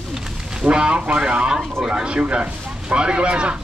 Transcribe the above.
有啊，看了，好来收起来。无你阁欲啥？